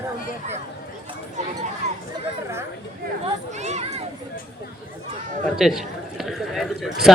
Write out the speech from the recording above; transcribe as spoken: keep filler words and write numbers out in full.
Purchase.